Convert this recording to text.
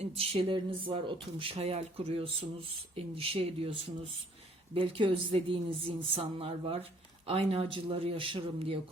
Endişeleriniz var, oturmuş hayal kuruyorsunuz, endişe ediyorsunuz. Belki özlediğiniz insanlar var. Aynı acıları yaşarım diye.